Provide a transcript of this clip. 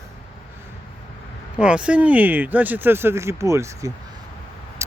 А, синіють, значить, це все-таки польські.